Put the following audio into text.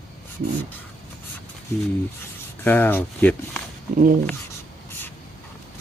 497 นี่